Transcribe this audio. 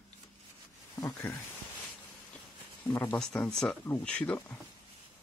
Ok, sembra abbastanza lucido.